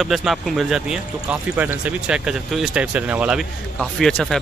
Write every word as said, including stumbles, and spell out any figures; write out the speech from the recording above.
Plus में आपको मिल जाती हैं। तो काफ़ी पैटर्न से भी चेक कर सकते हो, इस टाइप से रहने वाला भी काफ़ी अच्छा फैब्रिक।